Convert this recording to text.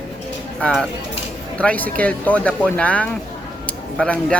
Tricycle Toda po ng Barangay.